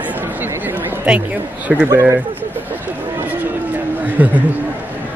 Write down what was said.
Thank you. Sugar Bear.